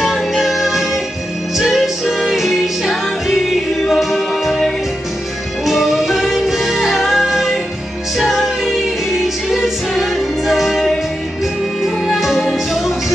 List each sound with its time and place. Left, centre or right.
0.0 s music: centre
11.8 s music: centre